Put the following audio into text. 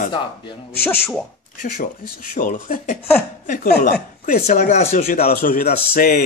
Stabia, no? Sassuolo. Sassuolo, Sassuolo. Eccolo là. Questa è la classe società, la società seria.